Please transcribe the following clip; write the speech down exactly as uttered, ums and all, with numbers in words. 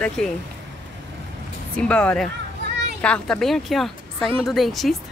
Aqui. Simbora. O carro tá bem aqui, ó. Saímos do dentista.